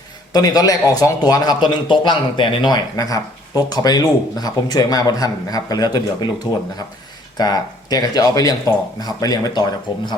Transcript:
ตัวนี้ตอนแรกออก 2 ตัวนะครับ ตัวหนึ่งตกล่างตั้งแต่น้อยๆนะครับตกเข้าไปในลูกนะครับ ผมช่วยมาบ่ทันนะครับก็เหลือตัวเดียวเป็นลูกโทนนะครับก็แกก็จะเอาไปเลี้ยงต่อนะครับ ไปเลี้ยงไปต่อจากผมนะครับ